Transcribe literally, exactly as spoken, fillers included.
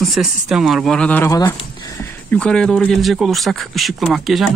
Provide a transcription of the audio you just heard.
Ses sistemi var bu arada arabada. Yukarıya doğru gelecek olursak ışıklı makyaj.